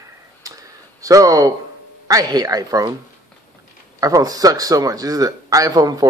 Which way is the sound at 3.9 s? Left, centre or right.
Right.